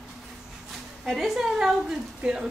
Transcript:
Ere sa rau.